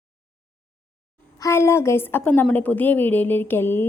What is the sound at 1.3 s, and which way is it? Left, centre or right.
A woman's voice, centre.